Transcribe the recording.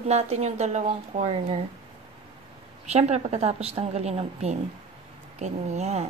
Natin yung dalawang corner. Siyempre, pagkatapos tanggalin ng pin. Ganyan.